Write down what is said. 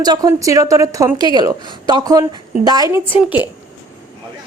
যখন চিরতরে থমকে গেল, তখন দায় নিচ্ছেন কে?